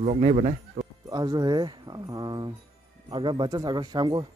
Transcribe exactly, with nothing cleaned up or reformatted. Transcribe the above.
Blog नहीं बनाए। तो, तो आज जो है आ, अगर बाई चांस अगर शाम को।